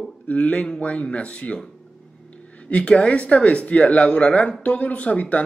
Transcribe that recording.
lengua y nación. Y que a esta bestia la adorarán todos los habitantes.